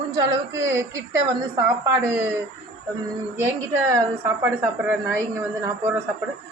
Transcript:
முடிஞ்ச அளவுக்கு கிட்ட வந்து சாப்பாடு, என்கிட்ட அது சாப்பாடு சாப்பிட்ற நாய்ங்க வந்து நான் போடுற சாப்பாடு.